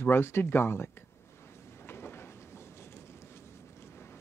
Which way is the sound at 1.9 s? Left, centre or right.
Left.